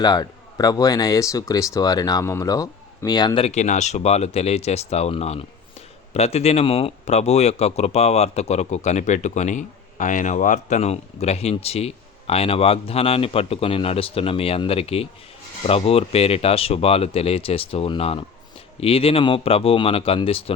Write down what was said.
Lord. ప్రభు అయిన యేసుక్రీస్తు వారి నామములో మీ అందరికీ నా శుభాలు తెలియచేస్తూ ఉన్నాను. ప్రతిదినము ప్రభువు యొక్క కృపావార్త కొరకు కనిపెట్టుకొని, ఆయన వార్తను గ్రహించి, ఆయన వాగ్దానాన్ని పట్టుకొని నడుస్తున్న మీ అందరికీ ప్రభువు పేరిట శుభాలు తెలియచేస్తూ ఉన్నాను. ఈ దినము ప్రభువు మనకు అందిస్తున్న